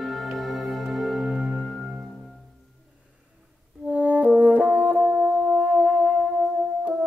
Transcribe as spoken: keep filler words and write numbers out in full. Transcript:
(no speech)